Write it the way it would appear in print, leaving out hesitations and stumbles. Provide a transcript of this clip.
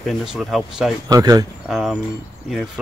In to sort of help us out. Okay. You know,